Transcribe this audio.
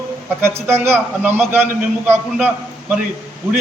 ఖచ్చితంగా ఆ నమ్మకాన్ని మేము కాకుండా మరి గుడి.